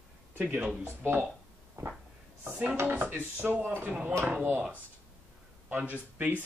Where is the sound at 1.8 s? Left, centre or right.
Right.